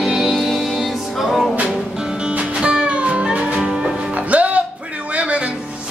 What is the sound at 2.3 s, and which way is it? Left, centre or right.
Music, right.